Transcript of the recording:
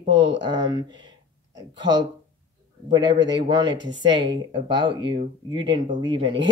People called whatever they wanted to say about you. You didn't believe any.